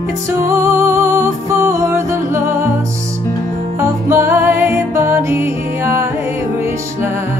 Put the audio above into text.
It's all for the loss of my bonny Irish lass.